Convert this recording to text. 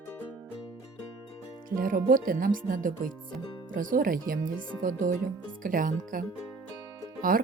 Для роботи нам знадобиться прозора ємність з водою, склянка,